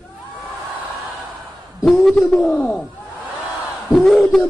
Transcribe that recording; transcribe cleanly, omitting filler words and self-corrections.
Будемо! Будемо!